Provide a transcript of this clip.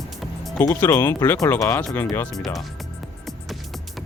고급스러운 블랙 컬러가 적용되었습니다.